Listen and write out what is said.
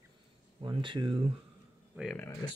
1, 2, wait a minute, let's